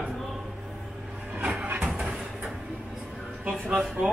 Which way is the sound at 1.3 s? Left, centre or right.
Right.